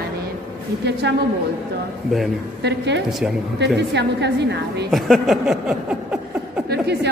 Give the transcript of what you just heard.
Mi piacciamo molto. Bene. Perché? Siamo Perché siamo casinari. Perché siamo